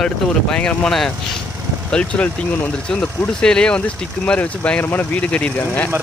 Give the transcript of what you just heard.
அடுத்து ஒரு பயங்கரமான கல்ச்சுரல் திங் ஒன்று வந்துருச்சு. இந்த குடிசையிலேயே வந்து ஸ்டிக்கு மாதிரி வச்சு பயங்கரமான வீடு கட்டியிருக்காங்க.